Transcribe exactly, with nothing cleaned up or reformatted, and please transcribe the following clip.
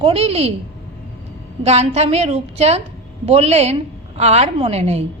করিলি? গান থামিয়ে রূপচাঁদ বললেন, আর মনে নেই।